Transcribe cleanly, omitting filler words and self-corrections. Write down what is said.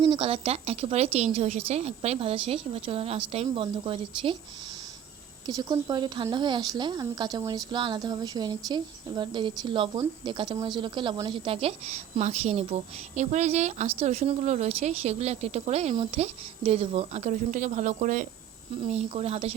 কিন্তু কালারটা একেবারে চেঞ্জ হয়ে এসেছে, একবারে ভাজা শেষ। এবার চলুন আঁচটা আমি বন্ধ করে দিচ্ছি। কিছুক্ষণ পরে ঠান্ডা হয়ে আসলে আমি কাঁচামরিচগুলো আলাদাভাবে সরিয়ে নিচ্ছি। এবার দিয়ে দিচ্ছি লবণ, দিয়ে কাঁচামরিচগুলোকে লবণের সাথে আগে মাখিয়ে নেব। এরপরে যে আস্ত রসুনগুলো রয়েছে সেগুলো একটা একটা করে এর মধ্যে দিয়ে দেবো। আগে রসুনটাকে ভালো করে মিহি করে হাতের।